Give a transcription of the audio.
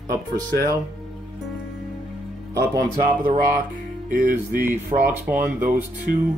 Up for sale. Up on top of the rock is the Frogspawn. Those two